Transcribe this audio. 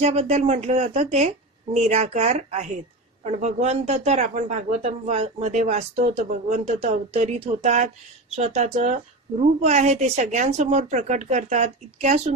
त्यांच्याबद्दल म्हटलं जातं ते निराकार आहेत. पण भगवंत तर आपण भागवतम मध्ये वाचतो तर भगवंत तर अवतरित होतात, स्वतःच रूप आहे ते सगळ्यांसमोर प्रकट करतात. इतक्या.